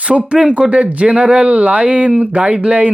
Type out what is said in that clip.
Supreme কোর্টের general line guideline.